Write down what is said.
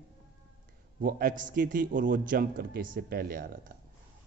वो एक्स की थी और वो जंप करके इससे पहले आ रहा था।